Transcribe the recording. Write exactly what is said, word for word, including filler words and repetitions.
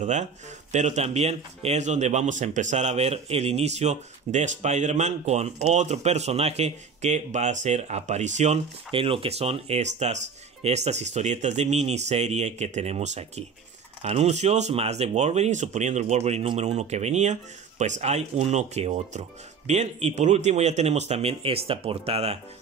¿Verdad? Pero también es donde vamos a empezar a ver el inicio de Spider-Man con otro personaje que va a hacer aparición en lo que son estas, estas historietas de miniserie que tenemos aquí. Anuncios más de Wolverine, suponiendo el Wolverine número uno que venía, pues hay uno que otro. Bien, y por último ya tenemos también esta portada.